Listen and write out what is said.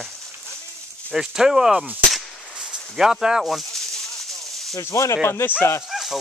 There's two of them. Got that one. There's one up on this side.